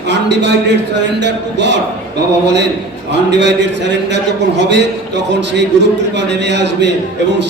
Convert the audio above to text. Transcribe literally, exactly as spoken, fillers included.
Undivided surrender to God. বাবা বলেন, undivided surrender যখন হবে, তখন সেই গুরু কৃপা নেমে আসবে এবং।